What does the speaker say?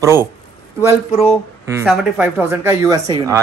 Pro. 12 Pro 75,000 का USA unit.